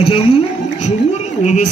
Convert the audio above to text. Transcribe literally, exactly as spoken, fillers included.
ደሙ ክቡር።